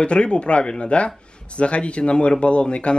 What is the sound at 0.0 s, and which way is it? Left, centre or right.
Speech, left.